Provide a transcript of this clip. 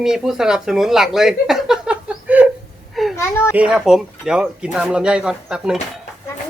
มีผู้สนับสนุนหลักเลย โอเคครับผม เดี๋ยวกินน้ำลำไยก่อนแป๊บหนึ่ง